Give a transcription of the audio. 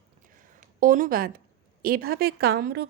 অনুবাদ: এভাবে কামরূপ।